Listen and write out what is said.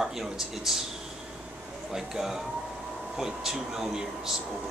You know, it's like 0.2 millimeters over.